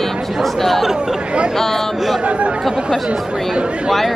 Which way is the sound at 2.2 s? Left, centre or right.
Right.